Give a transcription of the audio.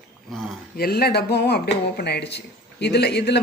எல்லா டப்பாவும் அப்படியே ஓப்பன் ஆயிடுச்சு. இதில்.